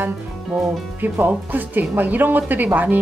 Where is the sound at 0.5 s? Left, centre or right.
Right.